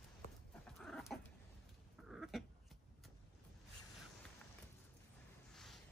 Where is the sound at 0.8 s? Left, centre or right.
Centre.